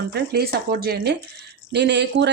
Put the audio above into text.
Friends, please support చేయండి. నేను ఏ కూర